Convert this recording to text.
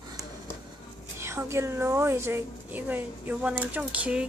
여길로 이제 이걸 요번엔 좀 길게.